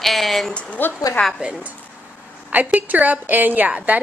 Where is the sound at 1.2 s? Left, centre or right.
Left.